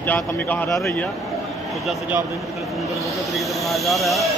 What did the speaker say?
क्या कमी कहाँ रह रही है। तो जैसे कि आप देखिए कितने सुंदर भव्य तरीके से बनाया जा रहा है।